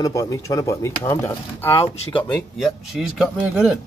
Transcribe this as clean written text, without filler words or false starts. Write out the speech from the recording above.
Trying to bite me, trying to bite me, calm down. Ow, she got me. Yep, she's got me a good one.